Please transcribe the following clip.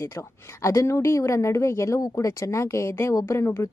ಅದನ್ನ ನೋಡಿ ಇವರ ನಡುವೆ ಎಲ್ಲವೂ ಕೂಡ ಚೆನ್ನಾಗೇ ಇದೆ, ಒಬ್ಬರನ್ನೊಬ್ರು.